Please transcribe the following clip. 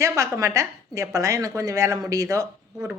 பார்க்க மாட்டேன். எப்போல்லாம் எனக்கு கொஞ்சம் வேலை முடியுதோ ஒரு.